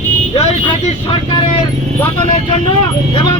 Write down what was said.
এই ব্রিটিশ সরকারের পতনের জন্য এবং।